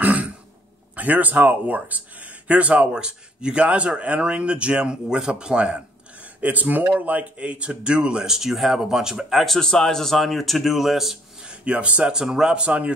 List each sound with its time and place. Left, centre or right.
0.0 s throat clearing: right
0.9 s speech: right
2.9 s speech: right
6.4 s speech: right; by 9.6 s centre
9.6 s speech: centre
11.4 s speech: right
12.1 s speech: centre; by 12.9 s right